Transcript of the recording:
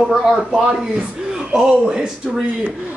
Over our bodies. Oh, history.